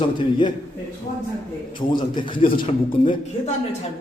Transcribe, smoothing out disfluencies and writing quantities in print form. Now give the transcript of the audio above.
상태 이게? 네, 좋은 상태예요. 좋은 상태. 근데도 잘 못 걷네? 계단을 잘.